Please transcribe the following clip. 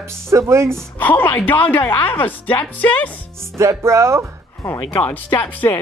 Siblings. Oh my god, Daddy, I have a stepsis? Step bro. Oh my god, stepsis.